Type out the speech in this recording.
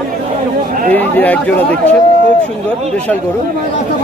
এই যে এক জোড়া দেখছেন, খুব সুন্দর দেশাল গরু।